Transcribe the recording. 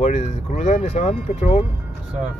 What is it? Cruiser, Nissan, petrol? Surf.